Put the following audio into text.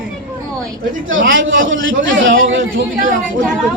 Live এখন লিখতেছে, ওকে ছবি দিয়ে।